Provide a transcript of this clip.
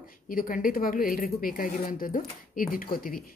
ಇದು ಖಂಡಿತವಾಗ್ಲೂ ಎಲ್ರಿಗೂ ಬೇಕಾಗಿರುವಂಥದ್ದು, ಇದಿಟ್ಕೋತೀವಿ.